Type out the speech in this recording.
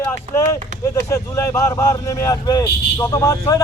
আসলে এদেশে জুলাই বারবার নেমে আসবে। যতবার।